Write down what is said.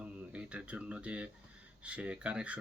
এইটার জন্য যে সে কারেকশন।